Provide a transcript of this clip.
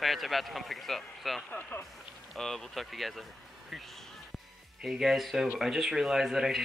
Parents are about to come pick us up, so we'll talk to you guys later. Peace. Hey guys, so I just realized that I